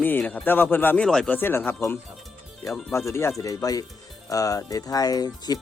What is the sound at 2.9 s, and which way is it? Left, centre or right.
Speech, centre.